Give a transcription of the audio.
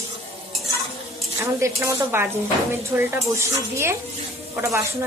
এখন 1:30 মতো বাজে। ডিমের ঝোলটা বসিয়ে দিয়ে কটা বাসন।